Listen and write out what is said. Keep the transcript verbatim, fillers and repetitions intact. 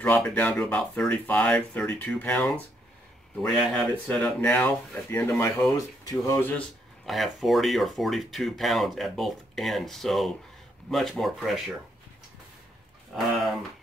Drop it down to about thirty-five, thirty-two pounds. The way I have it set up now, at the end of my hose, two hoses, I have forty or forty-two pounds at both ends, so much more pressure. Um,